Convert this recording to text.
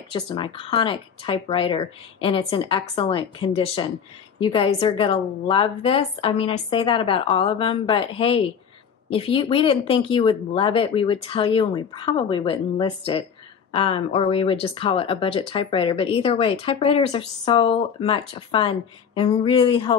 Just an iconic typewriter, and it's in excellent condition. You guys are gonna love this. I mean, I say that about all of them, but hey, if we didn't think you would love it, we would tell you, and we probably wouldn't list it, or we would just call it a budget typewriter. But either way, typewriters are so much fun and really help.